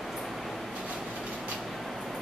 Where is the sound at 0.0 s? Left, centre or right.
Centre.